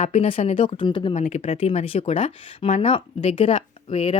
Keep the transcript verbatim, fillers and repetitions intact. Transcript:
Happiness అనేది ఒకటి ఉంటుంది మనకి. ప్రతి మనిషి కూడా మన దగ్గర వేరే.